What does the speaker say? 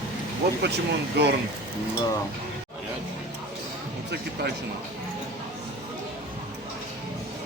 Вот почему он burnt. Да. Ну, це китайщина.